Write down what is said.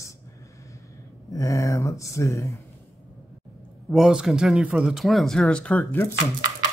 And let's see. Woes continue for the Twins. Here is Kirk Gibson.